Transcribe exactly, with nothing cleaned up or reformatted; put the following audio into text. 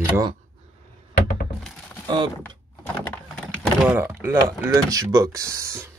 Et là, hop, voilà, la lunchbox.